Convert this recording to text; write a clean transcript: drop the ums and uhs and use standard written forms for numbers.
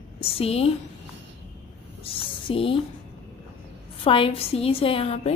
C C, 5 C's है यहाँ पे।